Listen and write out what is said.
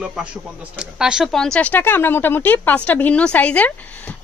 550 টাকা। 550 টাকা। আমরা মোটামুটি 5টা ভিন্ন সাইজের।